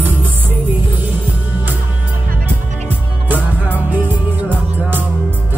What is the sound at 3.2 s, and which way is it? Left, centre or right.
Music, right.